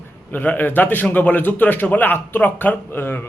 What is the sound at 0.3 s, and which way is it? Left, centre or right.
Speech, left.